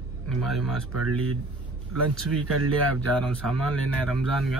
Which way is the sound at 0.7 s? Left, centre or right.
Right.